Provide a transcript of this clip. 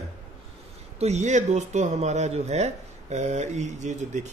तो ये दोस्तों हमारा जो है ये जो देखिए।